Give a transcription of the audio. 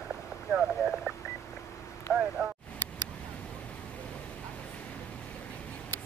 You're on the air. All right.